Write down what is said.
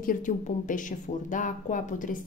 Sentirti un po' un pesce fuor d'acqua, potresti